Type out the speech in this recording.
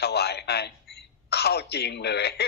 ถวายให้ เข้าจริงเลย